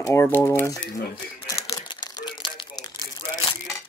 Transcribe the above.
Orbital. Nice.